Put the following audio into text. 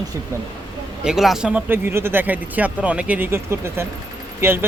Shipment. এগুলো আসা মাত্রই ভিডিওতে দেখাই দিচ্ছি, আপনারা অনেকেই রিকোয়েস্ট করতেছেন পিয়াস ভাই।